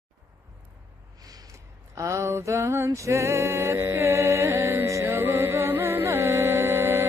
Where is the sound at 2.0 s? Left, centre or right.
Right.